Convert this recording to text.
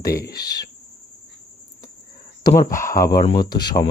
দেশ। তোমার ভাবার মতো সময়।